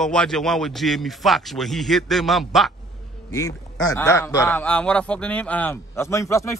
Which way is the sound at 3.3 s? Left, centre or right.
Centre.